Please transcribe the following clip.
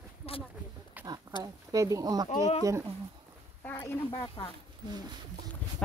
Ah, kaya pwedeng umakyat yan. Oh. Tain ng baka.